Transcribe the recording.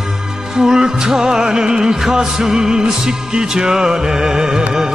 불타는 가슴 식기 전에.